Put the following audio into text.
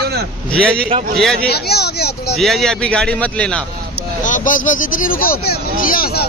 जिया जी, जिया जी, जिया जी, अभी गाड़ी मत लेना आप। हाँ, बस बस इधर ही रुको जिया।